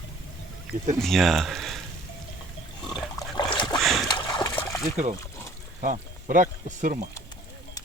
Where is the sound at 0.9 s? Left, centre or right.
Centre.